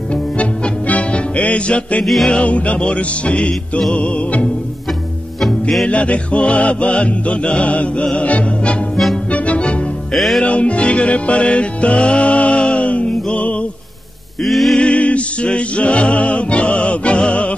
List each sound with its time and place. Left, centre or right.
0.1 s music: left
5.4 s music: centre
5.9 s music: left
8.9 s music: centre
9.3 s music: left
10.1 s music: centre
10.4 s music: left
14.4 s music: centre
14.8 s music: left